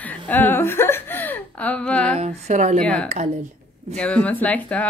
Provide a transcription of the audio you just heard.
Aber Ja, ስራ ለማቃለል። Ja, wenn man es leichter.